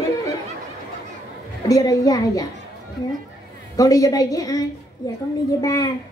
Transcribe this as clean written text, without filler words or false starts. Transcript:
Đi vô đây với ai vậy? Dạ. Con đi vô đây với ai? Dạ con đi với ba.